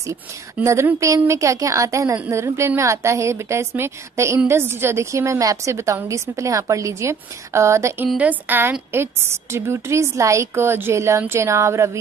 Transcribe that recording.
Northern plain में क्या क्या आता है? नदर्न प्लेन में आता है बेटा इसमें the Indus, जो देखिए मैं मैप से बताऊंगी, इसमें पहले यहाँ पढ़ लीजिए। The Indus and its tributaries like Jhelum, Chenab, Ravi,